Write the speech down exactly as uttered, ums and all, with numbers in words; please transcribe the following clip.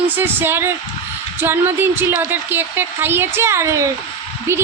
স্যারের জন্মদিন ছিল, ওদের কেক টেক খাইয়েছে আর। বিরিয়ানি।